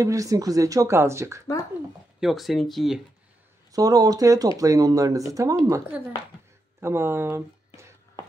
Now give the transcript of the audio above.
Bilirsin Kuzey, çok azıcık. Bak. Yok, seninki iyi. Sonra ortaya toplayın unlarınızı, tamam mı? Bu kadar. Tamam.